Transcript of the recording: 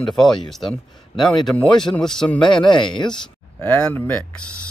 Dafoe used them. Now we need to moisten with some mayonnaise and mix.